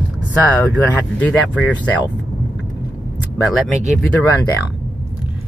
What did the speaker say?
So you're going to have to do that for yourself. But let me give you the rundown.